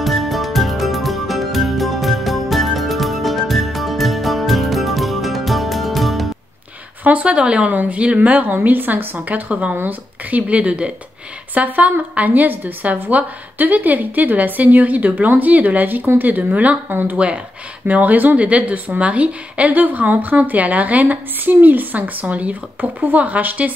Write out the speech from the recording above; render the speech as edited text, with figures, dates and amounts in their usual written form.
François d'Orléans-Longueville meurt en 1591, criblé de dettes. Sa femme, Agnès de Savoie, devait hériter de la seigneurie de Blandy et de la vicomté de Melun en Douaire. Mais en raison des dettes de son mari, elle devra emprunter à la reine 6500 livres pour pouvoir racheter